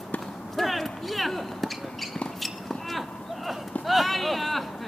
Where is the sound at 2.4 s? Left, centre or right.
Centre.